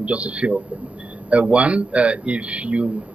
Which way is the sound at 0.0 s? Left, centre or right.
Right.